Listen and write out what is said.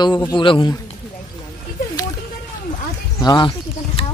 लोगों को पूरा घूम। हाँ।